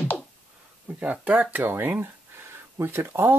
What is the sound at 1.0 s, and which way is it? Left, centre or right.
Speech, right.